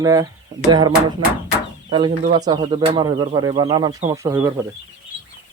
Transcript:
দেহার মানুষ না, তাহলে কিন্তু বাচ্চা হয়তো বেমার হইবার পারে বা নানান সমস্যা হইবার পারে।